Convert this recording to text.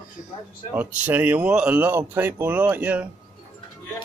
I'll tell you what, a lot of people like you. Yeah.